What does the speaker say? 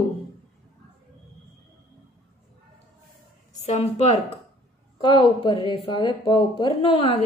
સંપર્ક, ક ઉપર રેફ આવે, પ ઉપર નો આવે.